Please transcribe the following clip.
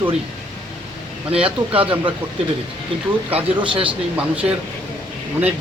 Story, মানে এত কাজ আমরা করতে পেরেছি, কিন্তু কাজেরও শেষ নেই। মানুষের অনেক।